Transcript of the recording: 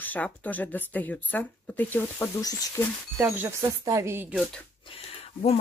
Шап тоже достаются вот эти вот подушечки. Также в составе идет бумага.